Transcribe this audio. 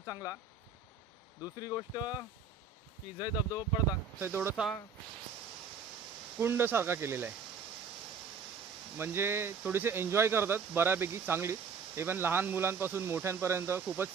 चांगला. दुसरी गोष्ट की जे धबधबा पडता ते थोडासा कुंडसारखा केलेला आहे, म्हणजे थोडीशी एन्जॉय करतात बऱ्यापैकी चांगली. इव्हन लहान मुलांपासून मोठ्यांपर्यंत खूपच.